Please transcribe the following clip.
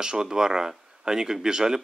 Нашего двора. Они как бежали.